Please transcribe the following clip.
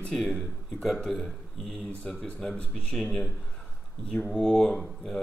ИКТ и, соответственно, обеспечение его.